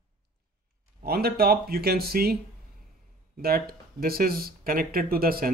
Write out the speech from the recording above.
On the top you can see that this is connected to the sensor.